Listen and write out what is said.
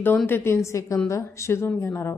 2 ते 3 सेकंद शिजवून घेणार आहोत.